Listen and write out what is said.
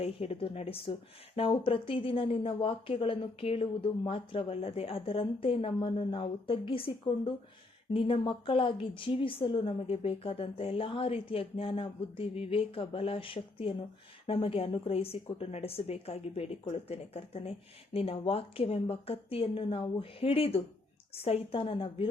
ಹಿಡಿದು ನಡೆಸು. ನಾವು ಪ್ರತಿದಿನ ನಿನ್ನ ವಾಕ್ಯಗಳನ್ನು ಕೇಳುವುದು ಮಾತ್ರವಲ್ಲದೆ ಅದರಂತೆ ನಮ್ಮನ್ನು ನಾವು ತಗ್ಗಿಸಿಕೊಂಡು ನಿನ್ನ ಮಕ್ಕಳಾಗಿ ಜೀವಿಸಲು ನಮಗೆ ಬೇಕಾದಂಥ ಎಲ್ಲ ರೀತಿಯ ಜ್ಞಾನ, ಬುದ್ಧಿ, ವಿವೇಕ, ಬಲ, ಶಕ್ತಿಯನ್ನು ನಮಗೆ ಅನುಗ್ರಹಿಸಿಕೊಟ್ಟು ನಡೆಸಬೇಕಾಗಿ ಬೇಡಿಕೊಳ್ಳುತ್ತೇನೆ ಕರ್ತನೆ. ನಿನ್ನ ವಾಕ್ಯವೆಂಬ ಕತ್ತಿಯನ್ನು ನಾವು ಹಿಡಿದು ಸೈತಾನನ ವಿರುದ್ಧ.